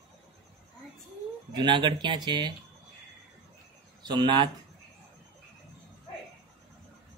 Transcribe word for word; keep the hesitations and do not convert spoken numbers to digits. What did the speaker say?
જુનાગઢ ક્યાં છે? સોમનાથ?